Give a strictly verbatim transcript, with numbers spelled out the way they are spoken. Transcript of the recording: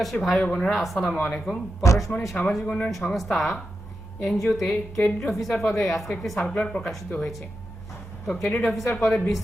ভাই ও বোনেরা, আসসালামু আলাইকুম। পরশমণি সামাজিক উন্নয়ন সংস্থা এনজিওতে ক্রেডিট অফিসার পদে আজকে একটি সার্কুলার প্রকাশিত হয়েছে। তো ক্রেডিট অফিসার পদে।